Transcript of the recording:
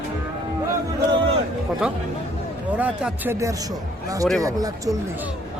কত? ওরা চাচ্ছে 150, লাস্টে 1,40,000।